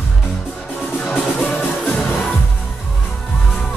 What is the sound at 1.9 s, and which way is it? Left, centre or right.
Music, centre.